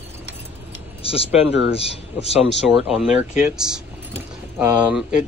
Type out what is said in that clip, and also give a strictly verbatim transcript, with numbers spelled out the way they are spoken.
Suspenders of some sort on their kits. Um, it